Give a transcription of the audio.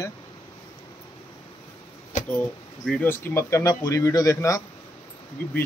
तो video skip मत करना, पूरी वीडियो देखना, क्योंकि बीच।